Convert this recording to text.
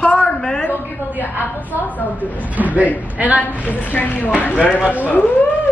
Hard, man. Go give Aaliyah applesauce, I'll do it. Too late. And is this turning you on? Very much so.